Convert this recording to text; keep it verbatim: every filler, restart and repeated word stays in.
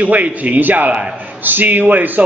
会停下来，是因为受。